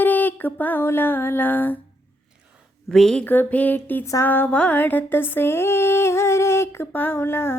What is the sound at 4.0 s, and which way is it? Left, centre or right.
Music, left.